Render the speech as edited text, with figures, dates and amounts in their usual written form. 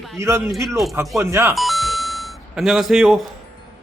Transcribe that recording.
이런 휠로 바꿨냐? 안녕하세요.